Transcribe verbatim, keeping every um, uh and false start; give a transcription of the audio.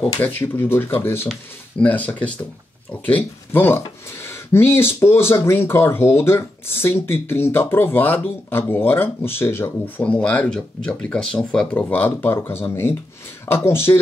Qualquer tipo de dor de cabeça nessa questão, ok? Vamos lá. Minha esposa Green Card Holder, cento e trinta aprovado agora, ou seja, o formulário de, de aplicação foi aprovado para o casamento. Aconselha